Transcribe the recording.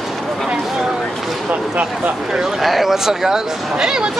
Hey, what's up, guys? Hey, what's